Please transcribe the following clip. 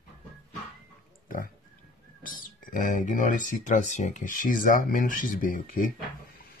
Tá? Ignora esse tracinho aqui, XA menos XB, ok?